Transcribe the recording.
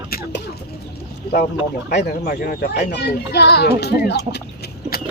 Tau mov mus qaib ntawd mas cho qaib no qus.